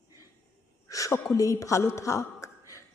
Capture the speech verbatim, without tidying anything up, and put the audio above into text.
সকলেই ভালো থাক।